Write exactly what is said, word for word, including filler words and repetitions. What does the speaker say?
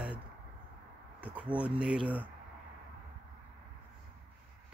The coordinator.